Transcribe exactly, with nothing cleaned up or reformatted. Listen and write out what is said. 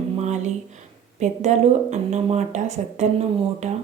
నమ్మాలి. పెద్దలు అన్నమాట సద్దన్న మూట.